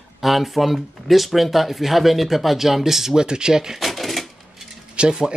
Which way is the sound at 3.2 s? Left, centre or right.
Centre.